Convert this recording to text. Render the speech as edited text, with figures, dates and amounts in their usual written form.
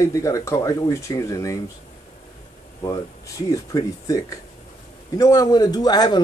They got a couple. I always change their names, but she is pretty thick. You know what I'm gonna do? I have an